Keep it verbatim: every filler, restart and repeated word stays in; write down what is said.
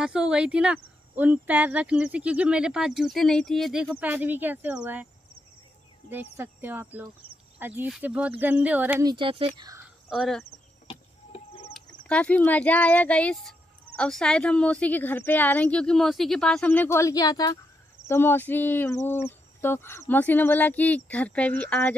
हो गई थी ना उन पैर रखने से, क्योंकि मेरे पास जूते नहीं थे। ये देखो पैर भी कैसे हो गए, देख सकते हो आप लोग, अजीब से बहुत गंदे हो रहे हैं नीचे से। और काफ़ी मज़ा आया गाइस। अब शायद हम मौसी के घर पे आ रहे हैं, क्योंकि मौसी के पास हमने कॉल किया था तो मौसी वो तो मौसी ने बोला कि घर पे भी आ जाओ।